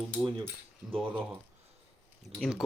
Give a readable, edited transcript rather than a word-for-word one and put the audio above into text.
Здолбунів. Дорого. Дуже.